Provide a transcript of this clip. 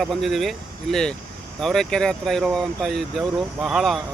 ಬಂದಿದ್ದೀವಿ. ಇಲ್ಲಿ ತಾವರೆಕೆರೆ ಹತ್ರ ಇರುವಂಥ ಈ ದೇವರು ಬಹಳ.